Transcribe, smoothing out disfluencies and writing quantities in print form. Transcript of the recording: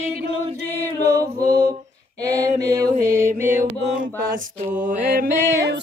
Digno de louvor, é meu rei, meu bom pastor, é meu.